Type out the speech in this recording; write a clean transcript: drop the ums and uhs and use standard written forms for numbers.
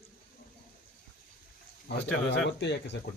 ಅಷ್ಟೇ ಅಲ್ವಾ ಸರ್? ಅವತ್ತೇ ಯಾಕೆ ಸರ್?